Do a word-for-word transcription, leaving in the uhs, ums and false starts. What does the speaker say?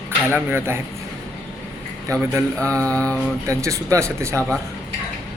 खायला मिळत आहेत. त्याबद्दल अ, त्यांचेसुद्धा शतशः आभार.